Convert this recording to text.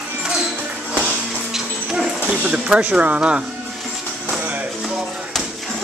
Keeping the pressure on, huh?